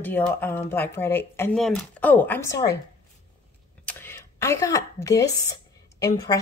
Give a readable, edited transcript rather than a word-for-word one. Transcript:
Deal on Black Friday. And then, oh, I'm sorry. I got this